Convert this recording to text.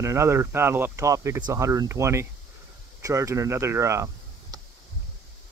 And another panel up top, I think it's 120, charging another.